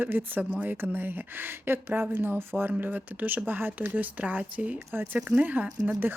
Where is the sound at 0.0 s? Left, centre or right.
Right.